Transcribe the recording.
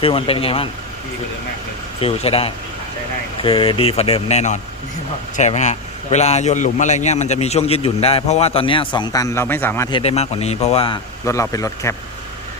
Feel มันเป็นไงบ้าง ดีกว่าเดิมมากเลย Feel ใช้ได้ ใช้ได้ครับ คือดีกว่าเดิมแน่นอน ใช่ไหมฮะ เวลาโยนหลุมอะไรเงี้ยมันจะมีช่วงยืดหยุ่นได้ เพราะว่าตอนเนี้ย2ตันเราไม่สามารถ test ได้มากกว่านี้ เพราะว่ารถเราเป็นรถ cab.